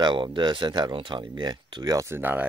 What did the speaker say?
在我们的生态农场里面，主要是拿来。